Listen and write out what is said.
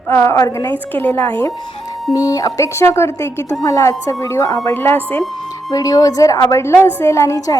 Organise केलेला आहे. मी अपेक्षा करते की तुम्हाला आजचा व्हिडिओ आवडला असेल. व्हिडिओ जर आवडला असेल आणि चॅनल